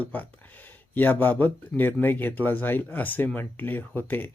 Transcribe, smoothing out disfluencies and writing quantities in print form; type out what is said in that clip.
याबाबत निर्णय घेतला जाईल असे म्हटले होते.